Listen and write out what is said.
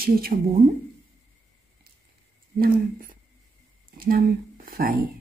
Chia cho 4. 5 5,